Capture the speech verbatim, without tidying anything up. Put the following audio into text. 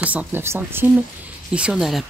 soixante-neuf centimes. Ici, on a la